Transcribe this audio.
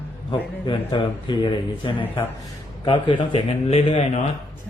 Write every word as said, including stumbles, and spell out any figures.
หกเดือนเติมทีอะไรอย่างนี้ใช่ไหมครับ ก็คือต้องเสียเงินเรื่อยๆเนาะ